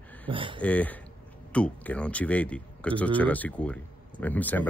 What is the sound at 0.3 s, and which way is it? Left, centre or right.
Speech, centre.